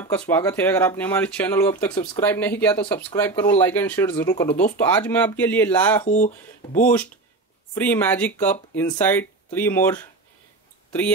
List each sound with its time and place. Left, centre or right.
0.0 s speech: centre
6.0 s speech: left
7.7 s speech: centre